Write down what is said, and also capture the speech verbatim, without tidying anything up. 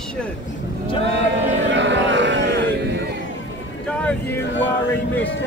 Don't you worry, Don't you worry, Mister.